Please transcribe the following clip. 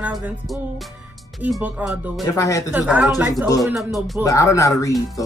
I was in school, ebook all the way. If I had to choose, I would choose a book. Open up no book. But I don't know how to read, so.